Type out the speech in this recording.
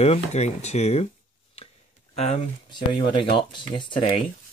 I'm going to show you what I got yesterday.